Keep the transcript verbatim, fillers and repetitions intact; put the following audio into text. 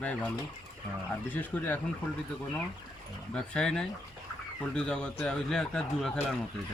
ভালো। আর বিশেষ করে এখন পোলট্রিতে কোনো ব্যবসায়ী নাই। পোলট্রি জগতে হইলে একটা জুয়া খেলার মতো এটা।